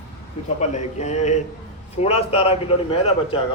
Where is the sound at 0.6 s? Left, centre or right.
Left.